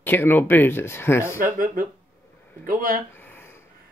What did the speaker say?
Kitten or booze, it says. No, no, no, no. Go there.